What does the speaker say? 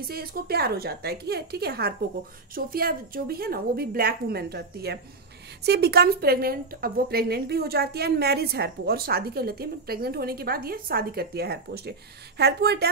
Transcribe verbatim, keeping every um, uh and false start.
से इसको प्यार हो जाता है कि ठीक है, हार्पो को। सोफिया जो भी है ना वो भी ब्लैक वुमेन रहती है। She becomes pregnant, अब वो प्रेग्नेंट भी हो जाती है, एंड मैरिज हैरपो, और शादी कर लेती है। प्रेग्नेंट होने के बाद ये शादी करती है हैरपो से। हैरपो।